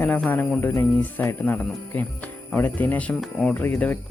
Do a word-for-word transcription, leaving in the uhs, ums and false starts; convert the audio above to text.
ഞാൻ ആ സാധനം കൊണ്ട് നൈസായിട്ട് നടന്നു. ഓക്കെ, അവിടെ എത്തിയതിന് ശേഷം ഓർഡർ ചെയ്ത.